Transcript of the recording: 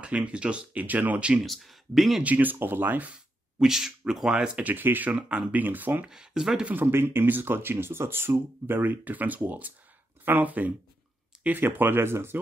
Claim he's just a general genius. Being a genius of life, which requires education and being informed, is very different from being a musical genius. Those are two very different worlds. The final thing, if he apologizes and says,